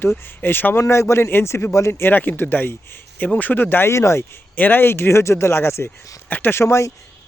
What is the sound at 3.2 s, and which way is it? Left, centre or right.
Speech, left.